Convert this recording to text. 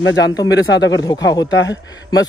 मैं जानता हूँ मेरे साथ अगर धोखा होता है, मैं।